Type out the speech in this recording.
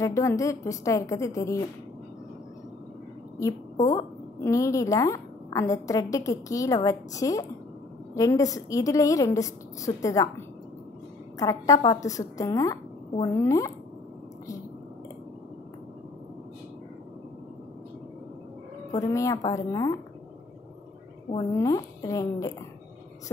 Thread வந்து ட்விஸ்ட்டாக இருக்கிறது தெரியும். இப்போது நீடியில் அந்த த்ரெட்டுக்கு கீழே வச்சு ரெண்டு இதுலேயும் ரெண்டு சுற்று தான், கரெக்டாக பார்த்து சுற்றுங்க. 1 பொறுமையாக பாருங்கள். 1 2.